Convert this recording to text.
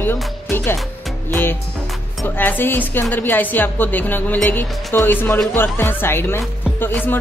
ठीक है। ये तो ऐसे ही इसके अंदर भी आईसी आपको देखने को मिलेगी। तो इस मॉड्यूल को रखते हैं साइड में। तो इस मॉड्यूल।